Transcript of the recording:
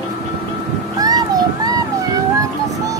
Mommy, Mommy, I want to see.